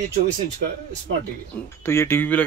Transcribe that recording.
ये 24 इंच का smart TV. तो ये टीवी भी लगा।